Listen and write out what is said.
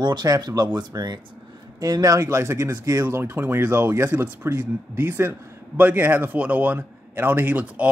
World Championship level experience. And now he, like I said, getting this kid who's only 21 years old. Yes, he looks pretty decent, but again, hasn't fought no one. And I don't think he looks all